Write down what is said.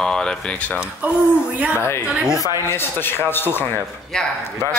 Oh, daar heb je niks aan. Oh, ja. Maar hey, hoe fijn is het als je gratis toegang hebt? Ja. Waar